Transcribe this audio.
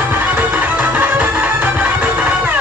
(no speech)